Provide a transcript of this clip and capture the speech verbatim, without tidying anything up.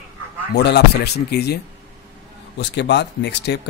Model आप selection कीजिए। उसके बाद नेक्स्ट स्टेप।